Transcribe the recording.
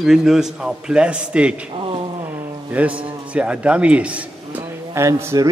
Windows are plastic. Oh. Yes, they are dummies. Oh, yeah. And the